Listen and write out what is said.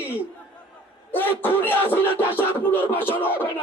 এই খুনি হাসিনা দেশে পুনর্বাসন হবে না।